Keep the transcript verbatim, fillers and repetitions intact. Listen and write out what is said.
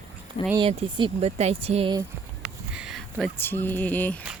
અને અહીંયાથી શીપ બતાય છે. પછી.